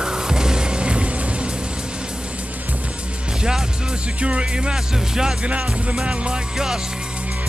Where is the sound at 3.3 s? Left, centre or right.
Centre.